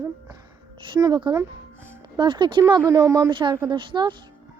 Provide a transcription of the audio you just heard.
Şuna bakalım. Başka kim abone olmamış arkadaşlar?